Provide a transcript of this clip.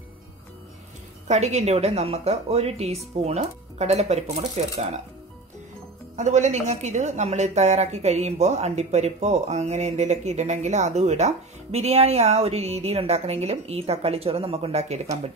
കടുകിന്റെ കൂടെ നമുക്ക് 1 ടീസ്പൂണ് കടലപ്പരിപ്പും കൂടെ ചേർത്താണ്. അതുപോലെ നിങ്ങൾക്കിത് നമ്മൾ തയ്യാറാക്കി കഴിയുമ്പോൾ അണ്ടിപ്പരിപ്പോ അങ്ങനെ എന്തെങ്കിലുമൊക്കെ ഇടണമെങ്കിൽ അതും ഇടാം. ബിരിയാണി ആ ഒരു രീതിയിൽ ഉണ്ടാക്കണമെങ്കിലും ഈ തക്കാളി ചോറ് നമുക്ക് ഉണ്ടാക്കിയെടുക്കാൻ പറ്റും.